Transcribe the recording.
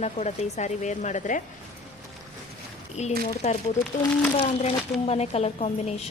ಕೊಡುತ್ತೆ ಈ ಸ್ಯಾರಿ ವೇರ್ ಮಾಡಿದ್ರೆ. ಇಲ್ಲಿ ನೋಡ್ತಾ ಇರ್ಬೋದು, ತುಂಬ ಅಂದ್ರೆ ತುಂಬಾ ಕಲರ್ ಕಾಂಬಿನೇಷನ್.